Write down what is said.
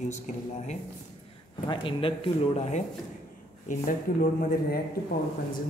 Use केलेला आहे. हा इंडक्टिव्ह लोड आहे. Inductive लोडमध्ये reactive power consume.